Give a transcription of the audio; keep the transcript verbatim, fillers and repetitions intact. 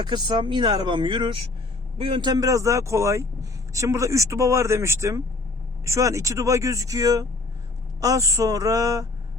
Bırakırsam yine arabam yürür. Bu yöntem biraz daha kolay. Şimdi burada üç duba var demiştim. Şu an iki duba gözüküyor. Az sonra.